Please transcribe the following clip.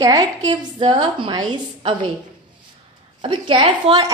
Cat keeps the mice away. अभी cat for.